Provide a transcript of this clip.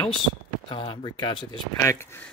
Else regards to this pack.